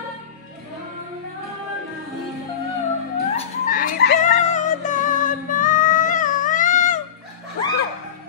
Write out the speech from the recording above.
Ikaw lamang.